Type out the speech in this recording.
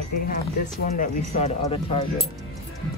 They have this one that we saw the other Target.